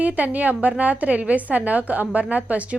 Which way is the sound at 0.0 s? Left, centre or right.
Right.